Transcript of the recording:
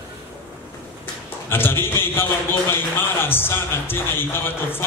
Na Tarime ikawa ngoma imara sana, tena ikawa tofauti.